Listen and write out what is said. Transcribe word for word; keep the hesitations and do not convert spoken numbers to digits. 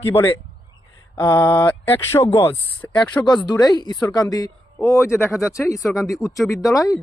কি বলে একশো গজ একশো গজ দূরেই ঈশ্বরকান্দি, ওই যে দেখা যাচ্ছে ঈশ্বরকান্দি উচ্চ বিদ্যালয়।